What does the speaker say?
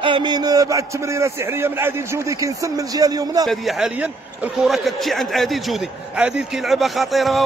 امين بعد تمريره سحريه من عادل جودي كينسم من الجهة اليمنى. هذه حاليا الكره كتجي عند عادل جودي، عادل كيلعبها خطيرة.